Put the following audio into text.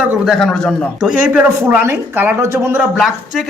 করবো দেখানোর জন্য। তো এই পেয়ারটা ফুল রানিং, কালারটা হচ্ছে বন্ধুরা ব্ল্যাক চেক।